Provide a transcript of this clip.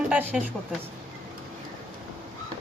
শেষ করতেছে।